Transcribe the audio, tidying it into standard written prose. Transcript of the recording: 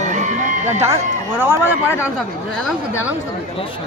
ওরা আবার পরে ডান্স হবে, ব্যালেন্স হবে।